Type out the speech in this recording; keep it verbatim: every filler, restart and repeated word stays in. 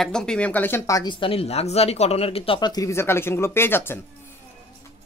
একদম premium collection, Pakistani luxury কটনের কিন্তু আপনার থ্রি পিসের কালেকশনগুলো পেয়ে যাচ্ছেন।